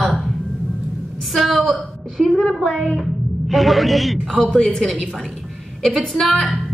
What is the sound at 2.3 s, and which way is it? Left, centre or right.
Speech, centre.